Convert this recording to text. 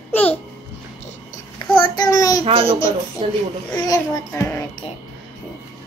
नहीं, फोटो में। हाँ लो करो, जल्दी बोलो। नहीं, फोटो में।